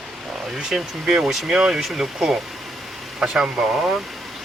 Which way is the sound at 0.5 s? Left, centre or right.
Centre.